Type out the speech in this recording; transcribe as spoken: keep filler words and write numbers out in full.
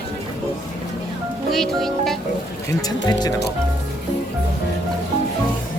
두이두인데. 괜찮다 했지 내가.